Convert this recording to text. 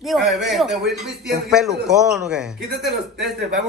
Digo, A ver, ven, te voy vistiendo. ¿Un pelucón o qué? Quítate los testes, vamos.